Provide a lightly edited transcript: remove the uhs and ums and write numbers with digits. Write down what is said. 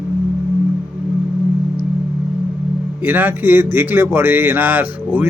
এনাকে দেখলে পরে এনার।